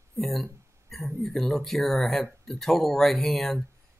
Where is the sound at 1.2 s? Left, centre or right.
Centre.